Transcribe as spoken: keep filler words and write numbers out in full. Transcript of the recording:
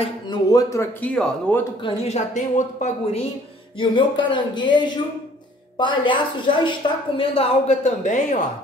No outro aqui, ó, no outro caninho já tem outro pagurinho. E o meu caranguejo palhaço já está comendo a alga também, ó.